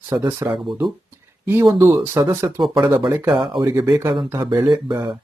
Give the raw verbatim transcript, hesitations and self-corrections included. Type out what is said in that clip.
ಸದಸ್ಯರಾಗಬಹುದು. ಈ ಒಂದು ಸದಸ್ಯತ್ವ ಪಡೆದ ಬಳಿಕ ಅವರಿಗೆ ಬೇಕಾದಂತಹ ಬೆಳೆ.